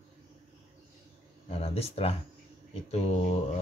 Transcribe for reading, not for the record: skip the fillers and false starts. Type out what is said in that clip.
Nah, nanti setelah itu